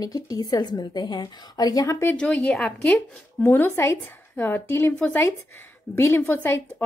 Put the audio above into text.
कि T cells मिलते हैं। और यहाँ पे जो ये आपके monocytes, T lymphocytes, B lymphocytes।